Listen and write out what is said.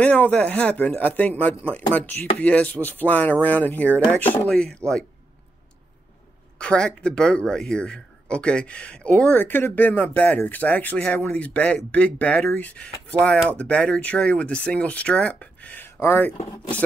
When all that happened, I think my GPS was flying around in here. It actually, like, cracked the boat right here. Okay, or it could have been my battery, because I actually had one of these big batteries fly out the battery tray with the single strap. All right, so.